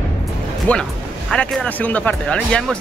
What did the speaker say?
Bueno, ahora queda la segunda parte, ¿vale? Ya hemos